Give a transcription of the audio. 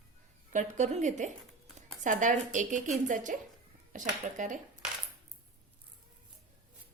Cut करून घेते, साधारण 1-1 इंचाचे अशा प्रकारे.